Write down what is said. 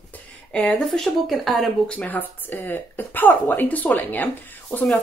Den första boken är en bok som jag haft ett par år, inte så länge, och som jag